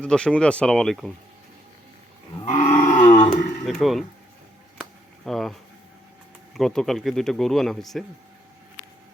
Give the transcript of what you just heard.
দর্শক বন্ধু, আসসালামু আলাইকুম। দেখুন, গতকালকে দুইটা গরু আনা হয়েছে।